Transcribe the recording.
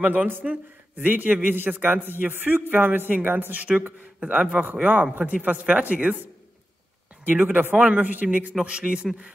Aber ansonsten seht ihr, wie sich das Ganze hier fügt. Wir haben jetzt hier ein ganzes Stück, das einfach, ja, im Prinzip fast fertig ist. Die Lücke da vorne möchte ich demnächst noch schließen.